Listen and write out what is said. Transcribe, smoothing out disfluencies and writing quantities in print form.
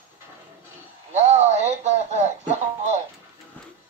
No, I hate that attack so much.